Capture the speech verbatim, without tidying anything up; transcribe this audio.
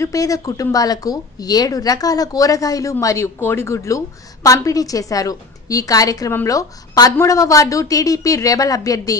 నిరుపేద కుటుంబాలకు ఏడు రకాల కూరగాయలు మరియు కోడిగుడ్లు పంపిణీ చేశారు. ఈ కార్యక్రమంలో పదమూడవ ward TDP rebel అభ్యర్థి.